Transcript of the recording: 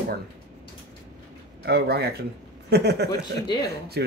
Horn. Oh, wrong action. What'd she do? She